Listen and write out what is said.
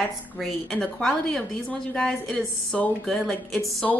That's great. And the quality of these ones, you guys, it is so good. Like, it's so